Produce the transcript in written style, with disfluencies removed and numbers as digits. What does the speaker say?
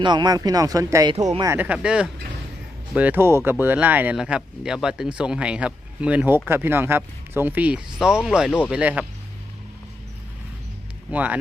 น้องมากพี่น้องสนใจโทรมาเด้อครับ เด้อ เบอร์โทรกับเบอร์ไลน์เนี่ยแหละครับเดี๋ยวบาตึงส่งให้ครับ16,000ครับพี่น้องครับส่งฟรี200โลไปเลยครับ ว่า